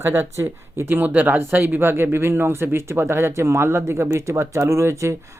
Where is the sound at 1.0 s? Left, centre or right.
Right.